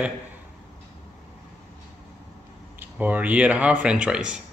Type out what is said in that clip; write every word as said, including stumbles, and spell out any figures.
और ये रहा फ्रेंच फ्राइज़।